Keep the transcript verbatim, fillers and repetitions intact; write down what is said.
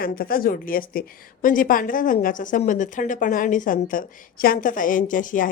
शांतता जोडली असते. म्हणजे पांढऱ्या रंगाचा संबंध थंडपणा आणि शांत शांतता यांच्याशी आहे.